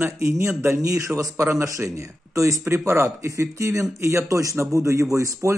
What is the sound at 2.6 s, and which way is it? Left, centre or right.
Speech, right.